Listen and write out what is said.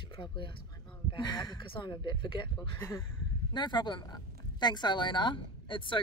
Should probably ask my mum about that because I'm a bit forgetful. No problem. Thanks, Ilona. It's so